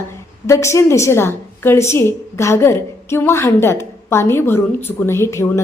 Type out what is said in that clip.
दक्षिण दिशेला कळशी, घागर किंवा हंड्यात पाणी भरून चुकूनही ठेवू नका.